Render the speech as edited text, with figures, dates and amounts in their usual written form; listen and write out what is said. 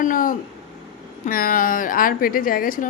আর পেটে জায়গা ছিল।